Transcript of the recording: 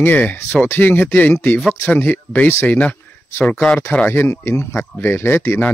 Nge sawhthing hetia in tih vak chhan hi beiseina sorkar tharah hian in nghat ve hle tihna.